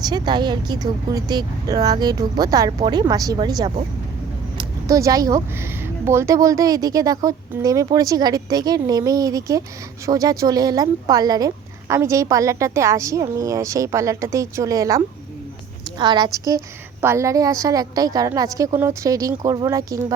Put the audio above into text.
তাই আর কি ধূপগুড়িতে আগে ঢুকবো, তারপরে মাসির বাড়ি যাব। তো যাই হোক, বলতে বলতে এদিকে দেখো নেমে পড়েছি গাড়ির থেকে, নেমেই এদিকে সোজা চলে এলাম পার্লারে। আমি যেই পার্লারটাতে আসি আমি সেই পার্লারটাতেই চলে এলাম। আর আজকে পার্লারে আসার একটাই কারণ, আজকে কোনো থ্রেডিং করব না কিংবা।